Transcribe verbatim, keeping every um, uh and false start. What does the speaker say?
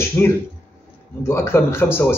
كشمير منذ أكثر من خمسة.